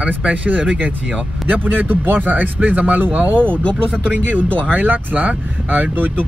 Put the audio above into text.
Ada special lu gaji oh. Dia punya itu bos lah explain sama lu. Oh, 21 ringgit untuk Hilux lah. Untuk itu.